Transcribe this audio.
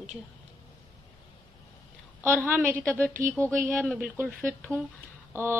और हाँ, मेरी तबीयत ठीक हो गई है, मैं बिल्कुल फिट हूँ। और।